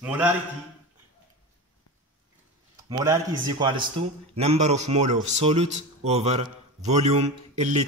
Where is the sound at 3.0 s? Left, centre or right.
Centre.